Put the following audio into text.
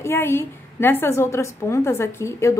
E aí, nessas outras pontas aqui, eu dou